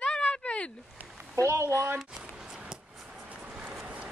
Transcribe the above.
That happened? 4-1.